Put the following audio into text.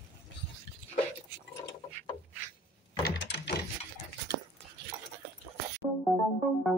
(no speech)